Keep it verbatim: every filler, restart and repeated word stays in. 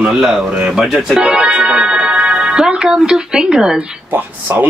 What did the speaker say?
நல்ல ஒரு பட்ஜெட் செக்மெண்ட்ல ஒரு சூப்பரான model. Welcome to Fingers. பா, சவுண்ட்.